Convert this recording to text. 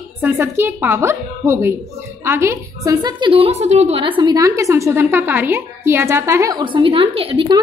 संसद की एक पावर हो गई। आगे, संसद के दोनों सदनों द्वारा संविधान के संशोधन का कार्य किया जाता है और संविधान के अधिकांश।